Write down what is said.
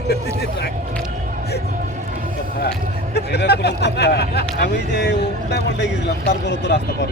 কথা, এটা কোনো কথা। আমি যে উল্টায় পাল্টায় গেছিলাম, তারপরে তো রাস্তা পার।